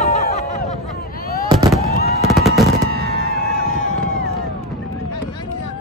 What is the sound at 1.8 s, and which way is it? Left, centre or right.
Fireworks, left.